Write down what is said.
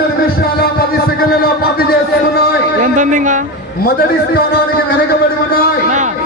నిమిషాల 10 సెకండ్లలో పూర్తి చేస్తున్నాయి. ఎంత ఉంది ఇంకా? మొదటి స్థానానికి వెనుకబడి ఉన్నాయి.